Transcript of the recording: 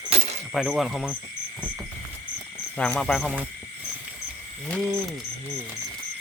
เอาไปลูกอ้วนของมึง ล้างมาไปของมึง นี่ นี่